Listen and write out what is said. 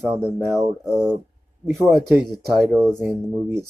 Found them out. Before I tell you the titles and the movie.